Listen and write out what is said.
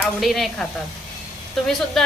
आवडीने खातात. तुम्ही सुद्धा.